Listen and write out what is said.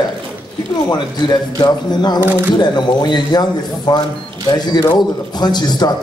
People don't want to do that stuff. Man, no, I don't want to do that no more. When you're young, it's fun. But as you get older, the punches start.